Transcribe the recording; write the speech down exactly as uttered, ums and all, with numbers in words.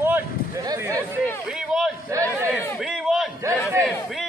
Want justice. We want justice. We want justice. We